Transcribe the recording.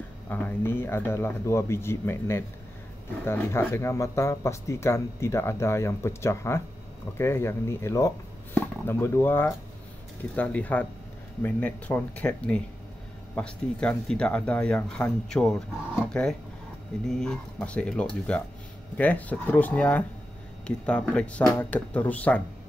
Ini adalah dua biji magnet. Kita lihat dengan mata, pastikan tidak ada yang pecah. Okey, yang ini elok. Nombor dua, kita lihat magnetron cap ni. Pastikan tidak ada yang hancur. Okey, ini masih elok juga. Okey, seterusnya kita periksa keterusan.